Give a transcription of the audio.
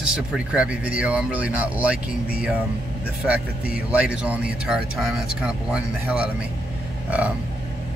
This is a pretty crappy video. I'm really not liking the fact that the light is on the entire time. That's kind of blinding the hell out of me.